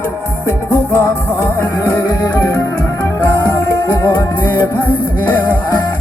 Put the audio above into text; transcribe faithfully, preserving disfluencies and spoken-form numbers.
เป็นคู่ครองของเธอ กราบวิงวอนเทพให้เทวา